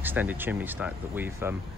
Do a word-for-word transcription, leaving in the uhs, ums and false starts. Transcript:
Extended chimney stack that we've um,